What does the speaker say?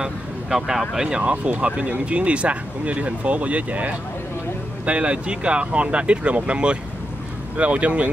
Cào cào cỡ nhỏ, phù hợp cho những chuyến đi xa cũng như đi thành phố của giới trẻ. Đây là chiếc Honda XR150. Đây là một trong những